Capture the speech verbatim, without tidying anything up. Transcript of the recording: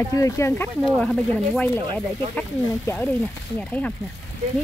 Chưa trơn khách mua rồi, bây giờ mình quay lẹ để cho khách chở đi nè, cả nhà thấy không nè.